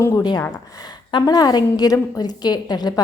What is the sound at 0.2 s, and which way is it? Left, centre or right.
A woman's voice, left.